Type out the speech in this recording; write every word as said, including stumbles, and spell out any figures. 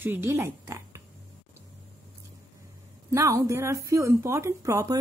three D like that. Now there are few important properties.